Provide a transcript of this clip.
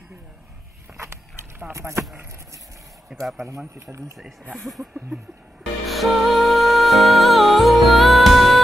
Papalaman. Ipapalaman kita dun sa isda. Oh.